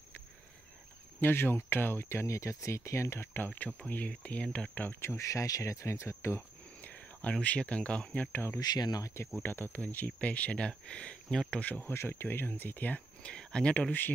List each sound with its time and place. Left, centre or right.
1.2 s speech: left
3.4 s speech: left
5.0 s speech: left
6.8 s speech: left
8.3 s speech: left
8.5 s speech: left
9.0 s speech: left; by 11.6 s centre
11.6 s speech: left
11.9 s speech: left